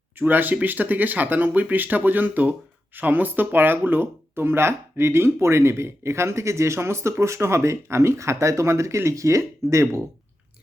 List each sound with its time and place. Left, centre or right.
0.2 s speech: right